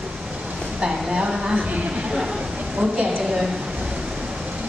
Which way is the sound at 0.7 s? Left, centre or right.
Centre.